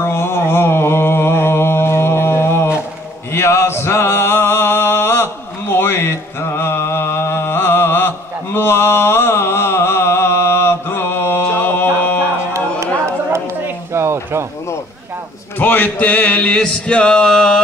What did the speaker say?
Я за моята младост. Чао, чао. Твоите листя.